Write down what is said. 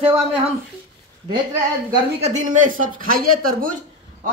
सेवा में हम भेज रहे हैं। गर्मी के दिन में सब खाइए तरबूज।